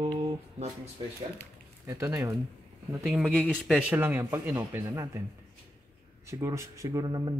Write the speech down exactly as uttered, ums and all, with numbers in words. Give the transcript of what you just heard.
Nothing special. Ito na yon. Nothing magiging special lang yan pag inopen na natin. Siguro, siguro naman.